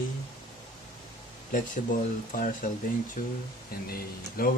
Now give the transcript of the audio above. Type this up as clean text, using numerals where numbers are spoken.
Flexible partial denture and a lower